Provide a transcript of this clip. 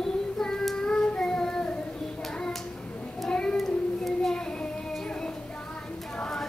Father, again today.